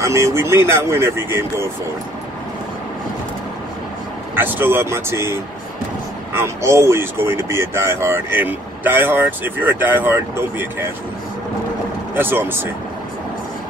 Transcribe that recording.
I mean, we may not win every game going forward. I still love my team. I'm always going to be a diehard. And diehards, if you're a diehard, don't be a casual. That's all I'm saying.